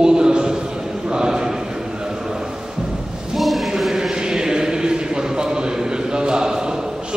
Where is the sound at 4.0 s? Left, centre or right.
Centre.